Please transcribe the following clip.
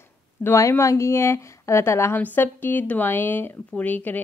दुआएं मांगी हैं। अल्लाह ताला हम सब की दुआएं पूरी करे।